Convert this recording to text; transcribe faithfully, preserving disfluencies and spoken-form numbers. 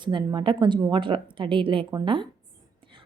అనమాట, కొంచెం వాటర్ తడి లేకుండా.